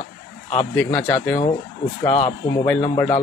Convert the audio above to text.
आप देखना चाहते हो उसका आपको मोबाइल नंबर डाल।